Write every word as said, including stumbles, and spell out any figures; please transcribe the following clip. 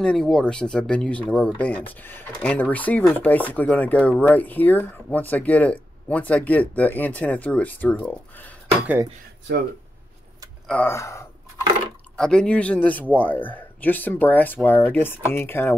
Any water since I've been using the rubber bands. And the receiver is basically gonna go right here once I get it, once I get the antenna through its through hole. Okay, so uh, I've been using this wire, just some brass wire, I guess any kind of